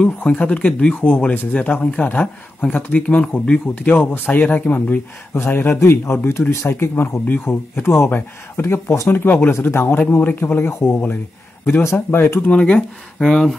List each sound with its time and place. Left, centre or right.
0.0 s speech: centre
3.9 s speech: left
6.5 s speech: left
12.4 s speech: centre